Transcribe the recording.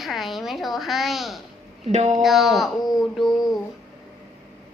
ไหไม่โทให้ โด ดออูดู